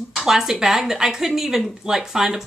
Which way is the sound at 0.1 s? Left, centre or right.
Centre.